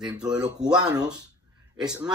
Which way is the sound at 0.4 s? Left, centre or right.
Centre.